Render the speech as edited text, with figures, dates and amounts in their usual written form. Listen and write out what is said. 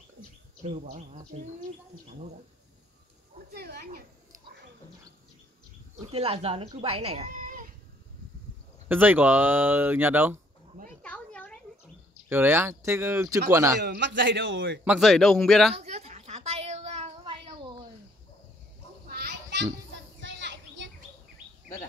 Từ bỏ hả? Từ thả luôn đó. Mất dây rồi anh nhỉ? Ủa, thế là giờ nó cứ bay này à? Cái dây của Nhật đâu? Cháu nhiều đấy. Kiểu đấy á? Thế chưa cuộn à? Mắc dây đâu rồi? Mắc dây ở đâu không biết á? Thả tay ra nó bay đâu rồi? Không phải, đang giật dây lại tự nhiên. Đất à?